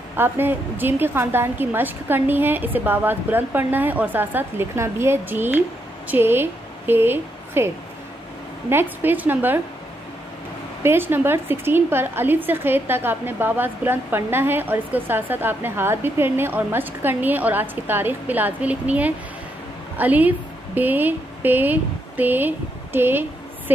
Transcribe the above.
आपने जीम के ख़ानदान की मश्क करनी है, इसे बावाज़ बुलंद पढ़ना है और साथ साथ लिखना भी है। जीम, चे, हे, खे। Next page number 16 पर अलिफ से खे तक आपने बावाज़ बुलंद पढ़ना है और इसके साथ साथ आपने हाथ भी फेरने और मश्क करनी है और आज की तारीख़ भी लाजमी लिखनी है। अलिफ, बे, पे, ते, टे, से।